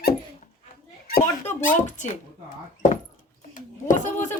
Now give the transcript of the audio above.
বড্ড বকছে বসে বসে।